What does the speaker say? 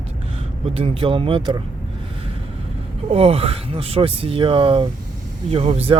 1 кілометр. Ох, ну щось я його взяв.